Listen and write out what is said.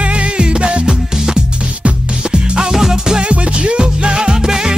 Baby, I wanna play with you now, baby.